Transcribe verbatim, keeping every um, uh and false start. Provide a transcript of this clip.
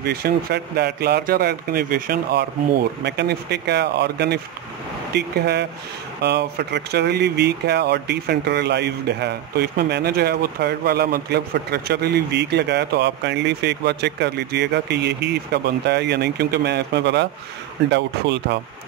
Said that larger organization are more mechanistic है, ऑर्गेनिस्टिक है, structurally week है और डिसेंट्रलाइज्ड है। तो इसमें मैंने जो है वो थर्ड वाला मतलब स्ट्रक्चरली वीक लगाया, तो आप काइंडली इसे एक बार चेक कर लीजिएगा कि यही इसका बनता है या नहीं, क्योंकि मैं इसमें ज़रा डाउटफुल था।